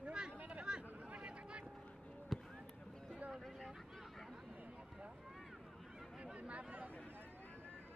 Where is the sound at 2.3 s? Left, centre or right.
Centre.